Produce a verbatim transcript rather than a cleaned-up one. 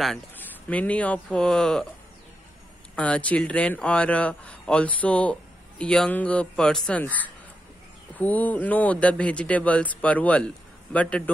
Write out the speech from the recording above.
Plant. Many of uh, uh, children or uh, also young persons who know the vegetables parwal but.